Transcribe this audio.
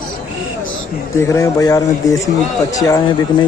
देख रहे हैं बाजार में देसी पक्षी आए हैं बिकने।